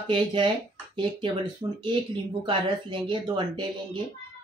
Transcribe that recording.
Page है 1 tablespoon, 1 नींबू का रस लेंगे, 2 अंडे लेंगे।